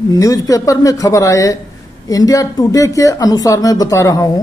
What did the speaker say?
Newspaper में खबर आए, इंडिया टुडे के अनुसार मैं बता रहा हूं।